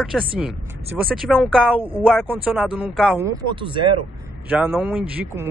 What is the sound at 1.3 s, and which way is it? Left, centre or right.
Speech, centre.